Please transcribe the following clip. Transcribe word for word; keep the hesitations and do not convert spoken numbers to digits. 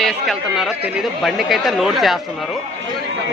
వేసుకెళ్తున్నారో తెలియదు, బండికైతే లోడ్ చేస్తున్నారు.